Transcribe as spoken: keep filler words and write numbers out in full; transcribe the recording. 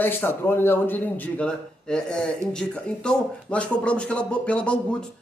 Testa drone, né, onde ele indica, né? É, é, indica. Então, nós compramos pela, pela Banggood.